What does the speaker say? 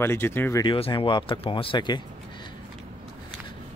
वाली जितनी भी वीडियोस हैं वो आप तक पहुंच सके।